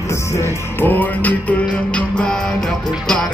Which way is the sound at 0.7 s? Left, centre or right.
Left.